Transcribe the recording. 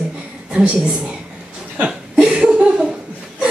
楽しいですね。